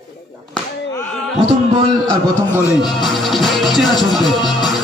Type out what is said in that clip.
প্রথম বল আর প্রথম বলেই চেনা ছন্দে।